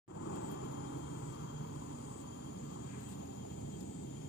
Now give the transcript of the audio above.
(no speech)